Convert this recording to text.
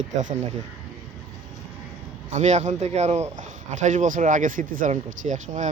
আছেন নাকি? আমি এখন থেকে আরো 28 বছরের আগে স্মৃতিচারণ করছি। একসময়।